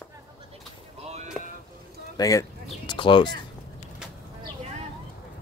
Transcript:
Dang it, it's closed.